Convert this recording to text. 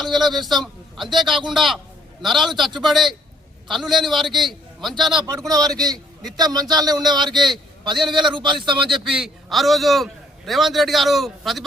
4,000 వేస్తాం. అంతేకాకుండా నరాలు చచ్చుబడి కన్ను లేని వారికి, మంచాన పడుకున్న వారికి, నిత్యం మంచాలనే ఉండే వారికి 15,000 రూపాయలు ఇస్తామని చెప్పి ఆ రోజు రేవంత్ రెడ్డి గారు.